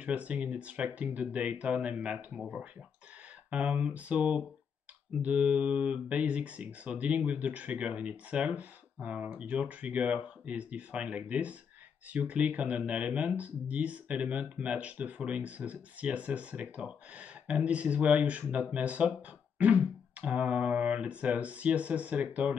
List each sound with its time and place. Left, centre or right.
0.0 s speech: right
3.4 s speech: right